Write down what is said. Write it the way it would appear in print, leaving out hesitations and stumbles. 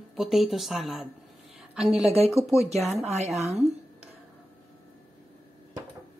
Potato salad. Ang nilagay ko po dyan ay ang